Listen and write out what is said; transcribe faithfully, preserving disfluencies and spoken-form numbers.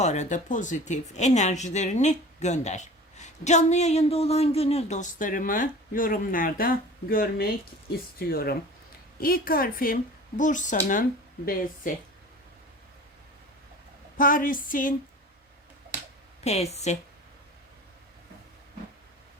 Arada pozitif enerjilerini gönder. Canlı yayında olan gönül dostlarımı yorumlarda görmek istiyorum. İlk harfim Bursa'nın B'si. Paris'in P'si.